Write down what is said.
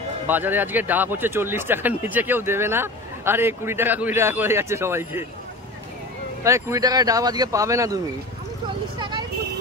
বাজারে আজকে ডাব হচ্ছে 40 টাকার নিচে কেউ দেবে না, আর এই 20 টাকা 20 টাকা করে যাচ্ছে সবাইকে। তাই 20 টাকায় ডাব আজকে পাবে না তুমি। আমি 40 টাকায়।